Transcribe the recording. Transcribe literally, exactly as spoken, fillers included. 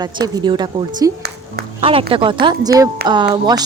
ভিডিওটা করছি। আর একটা কথা যে ওয়াশ।